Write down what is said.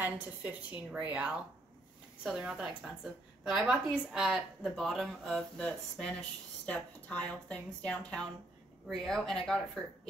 10 to 15 real. So they're not that expensive. But I bought these at the bottom of the Spanish step tile things downtown Rio, and I got it for